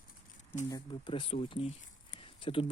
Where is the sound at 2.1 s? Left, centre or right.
Left.